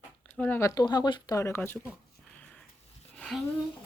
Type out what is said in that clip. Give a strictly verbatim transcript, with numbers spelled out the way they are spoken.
설아가 또 하고 싶다 그래가지고.